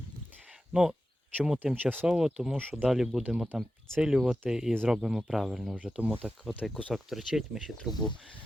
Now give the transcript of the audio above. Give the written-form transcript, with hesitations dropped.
Ну, чому тимчасово? Тому що далі будемо там підсилювати і зробимо правильно вже. Тому так оцей кусок торчить, ми ще трубу.